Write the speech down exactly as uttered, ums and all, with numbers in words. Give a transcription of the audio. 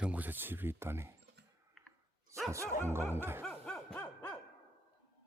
이런 곳에 집이 있다니. 산속 한가운데.